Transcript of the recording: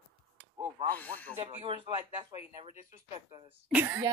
Well, I only one girl. The viewers like, that's why you never disrespect us. Yeah.